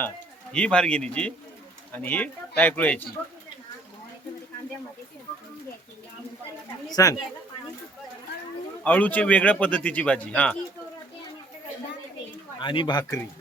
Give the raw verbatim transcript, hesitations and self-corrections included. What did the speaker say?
ही भारगिनीची आणि ही टायकुळ्याची. सांग, अळूची वेगळ्या पद्धतीची भाजी. हा, आणि भाकरी.